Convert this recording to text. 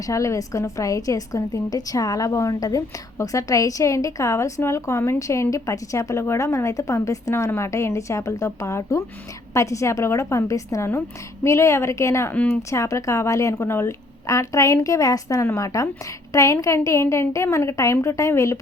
మసాలా వేసుకొని ఫ్రై చేసుకొని తింటే చాలా బాగుంటుంది. ఒకసారి ట్రై చేయండి. కావాల్సిన వాళ్ళు కామెంట్ చేయండి. పచ్చి చేపలు కూడా మనమైతే పంపిస్తున్నాం అనమాట. ఎండు చేపలతో పాటు పచ్చి చేపలు కూడా పంపిస్తున్నాను. మీలో ఎవరికైనా చేపలు కావాలి అనుకున్న వాళ్ళు ఆ ట్రైన్కే వేస్తాను అనమాట. ట్రైన్ కంటే ఏంటంటే మనకు time to time.